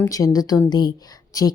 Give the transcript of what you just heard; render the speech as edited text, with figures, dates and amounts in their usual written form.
చెందుతుంది.